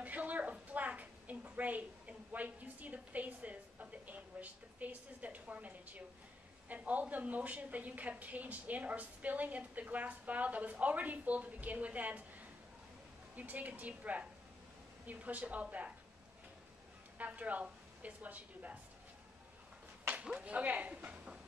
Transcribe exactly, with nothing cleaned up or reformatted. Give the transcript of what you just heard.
Pillar of black and gray and white, you see the faces of the anguish, the faces that tormented you. And all the emotions that you kept caged in are spilling into the glass vial that was already full to begin with, and you take a deep breath. You push it all back. After all, it's what you do best. Okay.